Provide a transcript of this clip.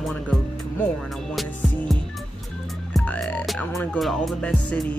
Want to go to more, and I want to see, I want to go to all the best cities.